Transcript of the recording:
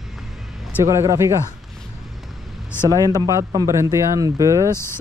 Sekolah Grafika. Selain tempat pemberhentian bus,